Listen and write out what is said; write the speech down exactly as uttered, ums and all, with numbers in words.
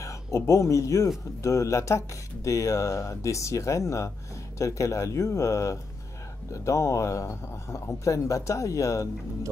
Au beau milieu de l'attaque des, euh, des sirènes telle qu'elle a lieu euh, dans, euh, en pleine bataille.